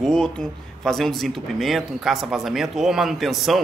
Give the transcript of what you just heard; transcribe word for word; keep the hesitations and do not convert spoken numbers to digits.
Esgoto, fazer um desentupimento, um caça-vazamento ou uma manutenção.